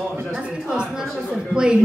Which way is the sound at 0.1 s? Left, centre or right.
Right.